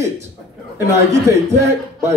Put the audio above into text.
And I get a tech by.